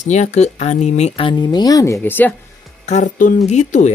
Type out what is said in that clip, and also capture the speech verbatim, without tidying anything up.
Ke anime-animean ya guys ya. Kartun gitu ya.